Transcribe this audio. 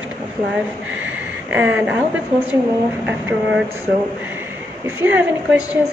Of life, and I'll be posting more afterwards. So if you have any questions,